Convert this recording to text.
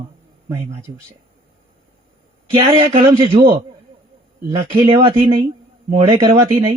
મહિમા જોશે. ક્યારે આ કલમ છે જુઓ, લખી લેવાથી નહીં, મોઢે કરવાથી નહીં.